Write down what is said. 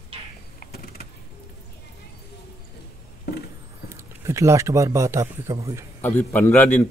फिर लास्ट बार बात आपकी कब हुई? अभी 15 दिन।